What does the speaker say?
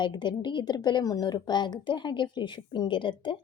ಆಗಿದೆ ನೋಡಿ. ಇದ್ರ ಬೆಲೆ 300 ರೂಪಾಯಿ ಆಗುತ್ತೆ, ಹಾಗೆ ಫ್ರೀ ಶಿಪ್ಪಿಂಗ್ ಇರುತ್ತೆ.